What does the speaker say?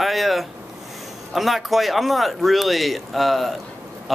I'm not really a